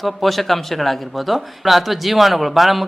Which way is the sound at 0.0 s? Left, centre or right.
Centre.